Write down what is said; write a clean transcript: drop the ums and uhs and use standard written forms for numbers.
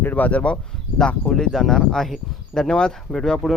बाजारभाव दाखवले जाणार आहे. धन्यवाद, भेटूया पुढे.